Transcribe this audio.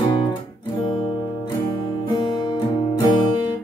(no speech)